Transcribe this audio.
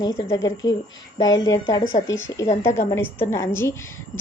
స్నేహితుడి దగ్గరికి బయలుదేరుతాడు సతీష్. ఇదంతా గమనిస్తున్న అంజి.